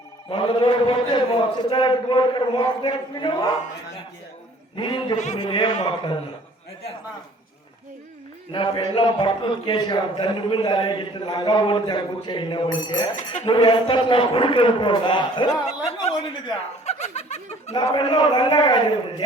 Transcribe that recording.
మొన్న దూరం పోతే సిద్ధారెడ్డి బోర్ ఇక్కడ మోక తెగపోయినావా? నేనేం చెప్పు, నేనేం మాట్లాడినా? నా పిల్లం బట్టలు ఉతికేసి దండు మీద అలాగే లంగా ఓడి తెగ కూర్చోయినావంటే నువ్వు ఎంత నా కొడుకు అనుకోడా? లంగా ఓనిదా? నా పిల్లం లంగా కాదు.